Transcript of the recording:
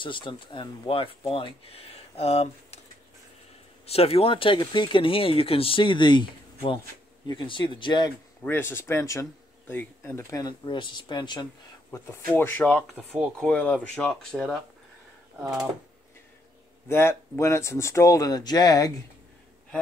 Assistant and wife Bonnie. So if you want to take a peek in here, you can see the Jag rear suspension, the independent rear suspension with the four shock, the four coilover shock setup. That, when it's installed in a Jag,